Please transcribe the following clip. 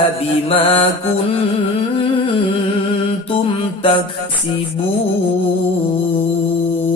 بما كنتم تكسبون.